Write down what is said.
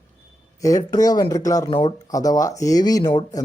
Atrio ventricular node അഥവാ AV node.